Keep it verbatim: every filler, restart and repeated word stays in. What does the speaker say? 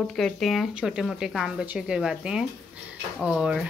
करते हैं, छोटे मोटे काम बच्चे करवाते हैं और।